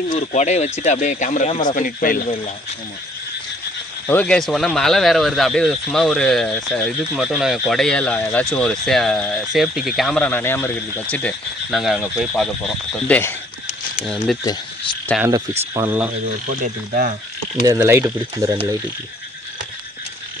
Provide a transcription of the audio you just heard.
இங்கே ஒரு கொடையை வச்சுட்டு அப்படியே கேமரா ஃபிக்ஸ் பண்ணிட்டு போயிடலாம். ஆமாம். ஓகே, சொன்னால் மழை வேறு வருது. அப்படியே சும்மா ஒரு இதுக்கு மட்டும் நாங்கள் கொடையை இல்லை ஏதாச்சும் ஒரு சேஃப்டிக்கு கேமரா நனையாமல் இருக்கிறதுக்கு வச்சுட்டு நாங்கள் அங்கே போய் பார்க்க போகிறோம். வந்துட்டு ஸ்டாண்டை ஃபிக்ஸ் பண்ணலாம். இது ஒரு ஃபோட்டோ எடுத்துக்கிட்டா? இந்த லைட்டு பிடி, இந்த ரெண்டு லைட்டு பிடி.